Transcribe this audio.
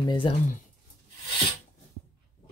Mes amours.